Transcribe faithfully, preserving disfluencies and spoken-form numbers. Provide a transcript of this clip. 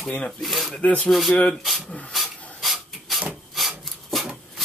Clean up the end of this real good.